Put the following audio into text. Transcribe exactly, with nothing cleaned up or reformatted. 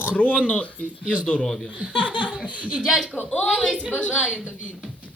Охорону і- і здоров'я. І дядько Олесь бажає тобі.